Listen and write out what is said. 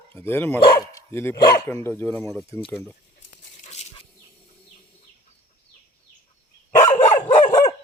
ಅದೇನು ಮಾಡೋದು, ಇಲಿ ಇಟ್ಕೊಂಡು ಜೀವನ ಮಾಡೋದು ತಿನ್ಕೊಂಡು.